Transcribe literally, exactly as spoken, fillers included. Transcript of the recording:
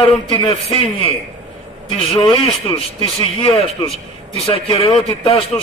Πάρουν την ευθύνη της ζωής τους, της υγείας τους, της ακεραιότητάς τους.